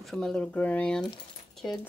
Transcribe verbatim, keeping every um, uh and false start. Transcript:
For my little grandkids.